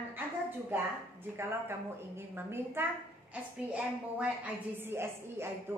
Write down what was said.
Ada juga jikalau kamu ingin meminta SPM, MUET, IGCSE, iaitu.